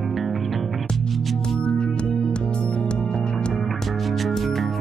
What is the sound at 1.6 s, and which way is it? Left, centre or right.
Music, left.